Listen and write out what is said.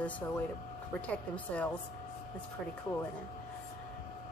So a way to protect themselves. It's pretty cool, isn't it?